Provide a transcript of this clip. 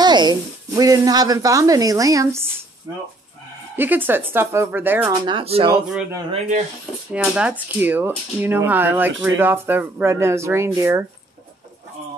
Hey, we haven't found any lamps. No. You could set stuff over there on that shelf. Rudolph the Red-Nosed Reindeer. Yeah, that's cute. You know how I like Rudolph the Red-Nosed Reindeer.